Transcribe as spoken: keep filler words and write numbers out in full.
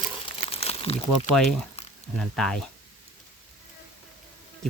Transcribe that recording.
ดีกว่าปล่อยอันนั้นตาย